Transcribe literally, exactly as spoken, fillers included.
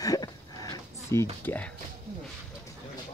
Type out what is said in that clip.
Sige.